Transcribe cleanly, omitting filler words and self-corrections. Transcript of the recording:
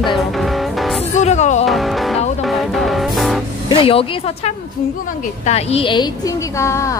여러분. 수수료가 나오던 말던. 근데 여기서 참 궁금한 게 있다. 이 ATM기가.